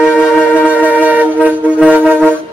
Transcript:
(no speech)